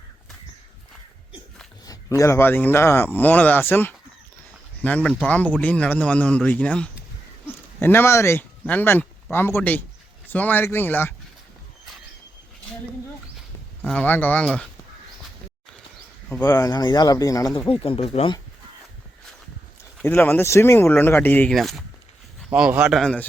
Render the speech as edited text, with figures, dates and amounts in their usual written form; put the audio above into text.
இங்கே பார்த்தீங்கன்னா மோனதாசும் நண்பன் பாம்பு குட்டியும் நடந்து வந்து கொண்டிருக்கிறேன். என்ன மாதிரி நண்பன் பாம்பு குட்டி சுகமாக இருக்கிறீங்களா? ஆ வாங்க வாங்க. அப்போ நாங்கள் இதால் அப்படியே நடந்து போய் கொண்டிருக்கிறோம். இதில் வந்து ஸ்விம்மிங் பூல் ஒன்று கட்டியிருக்கிறேன். வாங்க காட்டுறேன் அந்த.